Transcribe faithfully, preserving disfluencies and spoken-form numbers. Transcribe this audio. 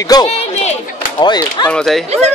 Go. Oi, pano thei.